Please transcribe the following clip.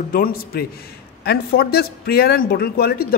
Don't spray. And for the sprayer and bottle quality, the